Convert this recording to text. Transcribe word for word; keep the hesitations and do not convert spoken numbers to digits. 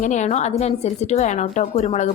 എങ്ങനെയാണോ അതിനനുസരിച്ചിട്ട് വേണം കേട്ടോ കുരുമുളക്.